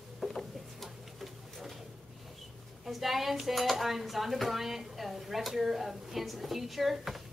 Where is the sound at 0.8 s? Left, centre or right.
Centre.